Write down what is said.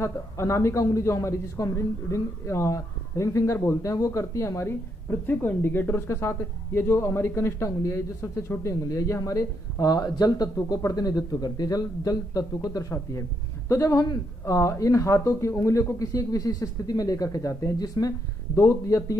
साथ अनामिका उंगली जो हमारी, जिसको हम रिंग फिंगर बोलते हैं, वो करती है हमारी पृथ्वी को इंडिकेट। और उसके साथ ये जो हमारी कनिष्ठा उंगली है, जो सबसे छोटी उंगली है, ये हमारे जल तत्व को प्रतिनिधित्व करती है, जल तत्व को दर्शाती है। तो जब हम इन हाथों की उंगलियों को किसी एक विशेष स्थिति में लेकर के जाते हैं जिसमें दो या तीन।